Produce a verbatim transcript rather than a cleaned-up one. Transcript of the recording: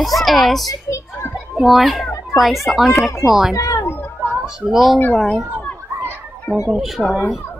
This is my place that I'm gonna climb. It's a long way. I'm gonna try.